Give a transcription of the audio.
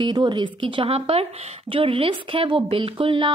Zero risk, की जहाँ पर जो रिस्क है वो बिल्कुल ना।